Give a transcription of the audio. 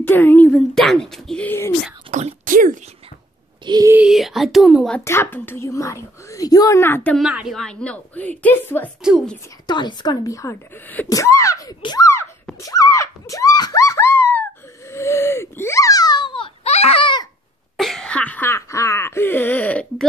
Didn't even damage me. Now I'm gonna kill you now. I don't know what happened to you, Mario. You're not the Mario I know. This was too easy. I thought it's gonna be harder. No! Ha ha ha.